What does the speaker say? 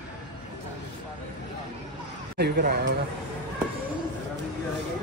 कराया होगा।